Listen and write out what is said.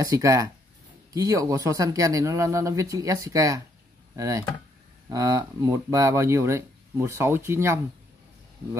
SK. Ký hiệu của sò Sanken thì nó viết chữ SK. Đây này. 13 bao nhiêu đấy? 1695.